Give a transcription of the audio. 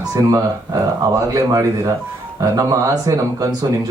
Cinema ಅವಾಗಲೇ ಮಾಡಿದ್ದೀರಾ. ನಮ್ಮ ಆಸೆ, ನಮ್ಮ ಕನಸು ನಿಮ್ಮ.